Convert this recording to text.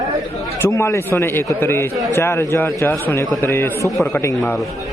4431, 4431, super cutting માલ.